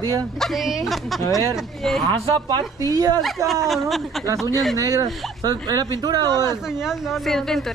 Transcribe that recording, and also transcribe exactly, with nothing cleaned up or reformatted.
Sí. A ver. Ah, zapatillas, cabrón. Las uñas negras. ¿Es la pintura o es? Las uñas no, no. Sí, es pintura.